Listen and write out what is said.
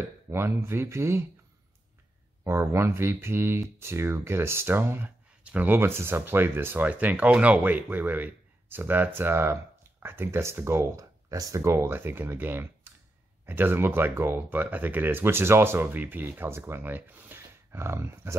1 VP or 1 VP to get a stone. It's been a little bit since I played this, so I think, oh no, wait, wait, wait, wait. So that's, I think that's the gold. That's the gold, I think, in the game. It doesn't look like gold, but I think it is, which is also a VP, consequently. As